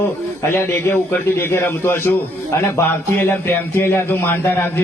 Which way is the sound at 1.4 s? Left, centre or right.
Left.